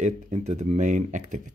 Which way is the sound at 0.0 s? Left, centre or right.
Right.